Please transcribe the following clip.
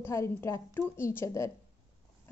Are interact to each other.